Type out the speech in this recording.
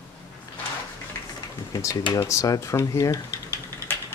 You can see the outside from here.